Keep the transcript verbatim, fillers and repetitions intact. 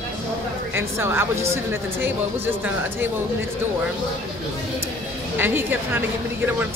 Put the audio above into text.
And so I was just sitting at the table. It was just a, a table next door. And he kept trying to get me to get over.